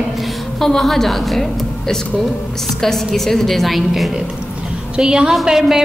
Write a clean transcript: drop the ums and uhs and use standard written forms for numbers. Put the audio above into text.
हम वहाँ जाकर इसका CSS design कर देते हैं। तो यहाँ पर मैं